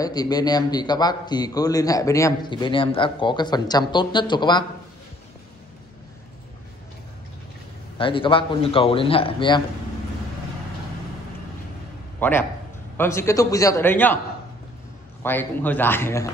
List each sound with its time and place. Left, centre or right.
0.0 s a man's voice: centre
8.0 s a man's voice: centre
12.2 s a man's voice: centre
15.2 s a man's voice: centre